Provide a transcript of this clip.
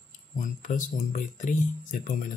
1 plus 1 by 3 z power minus.